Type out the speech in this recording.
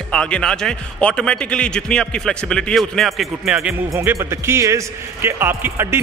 आगे ना जाएं। ऑटोमेटिकली जितनी आपकी फ्लेक्सिबिलिटी है उतने आपके घुटने आगे मूव होंगे, but the key is कि आपकी अड्डी।